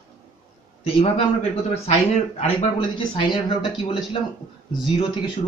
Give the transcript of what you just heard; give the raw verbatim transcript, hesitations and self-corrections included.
তো এইভাবে আমরা বের করতে পারি। সাইনের, আরেকবার বলে দিচ্ছি, সাইনের ভ্যালুটা কি বলেছিলাম? জিরো থেকে শুরু।